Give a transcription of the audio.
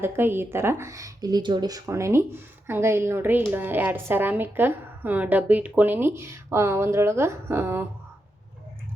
ಅದಕ್ಕೆ ಈ ಥರ ಇಲ್ಲಿ ಜೋಡಿಸ್ಕೊಂಡೇನಿ. ಹಂಗೆ ಇಲ್ಲಿ ನೋಡ್ರಿ, ಇಲ್ಲಿ ಎರಡು ಸೆರಾಮಿಕ್ ಡಬ್ಬಿ ಇಟ್ಕೊಂಡೇನಿ. ಒಂದ್ರೊಳಗೆ.